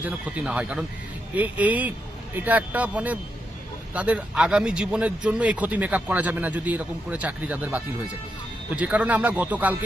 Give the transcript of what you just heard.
যেন ক্ষতি না হয়, কারণ এটা একটা মানে তাদের আগামী জীবনের জন্য এই ক্ষতি মেকআপ করা যাবে না যদি এরকম করে চাকরি যাদের বাতিল হয়ে যায়। তো যে কারণে আমরা গতকালকে।